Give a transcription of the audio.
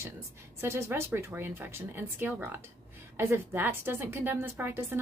Such as respiratory infection and scale rot. As if that doesn't condemn this practice enough.